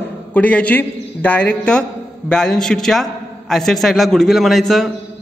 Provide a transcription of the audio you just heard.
कुठे घ्यायची? Direct balance शीटच्या ॲसेट साईडला गुडविल म्हणायचं.